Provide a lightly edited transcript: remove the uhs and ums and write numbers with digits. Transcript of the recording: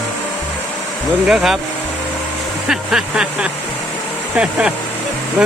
เบิ่งเด้อครับ